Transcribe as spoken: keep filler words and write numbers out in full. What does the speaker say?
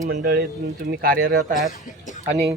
मंडळीत तुम्ही कार्यरत आहात आणि.